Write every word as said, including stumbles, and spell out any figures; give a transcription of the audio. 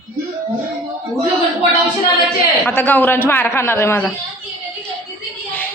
आता गौरांश मार खाणार आहे माझा.